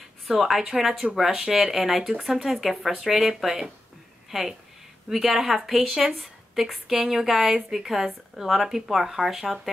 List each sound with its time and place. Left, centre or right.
0.3 s a woman's voice: centre